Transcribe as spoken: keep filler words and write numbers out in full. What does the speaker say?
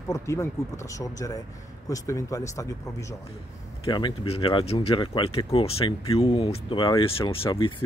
Sportiva in cui potrà sorgere questo eventuale stadio provvisorio. Chiaramente bisognerà aggiungere qualche corsa in più, dovrà essere un servizio.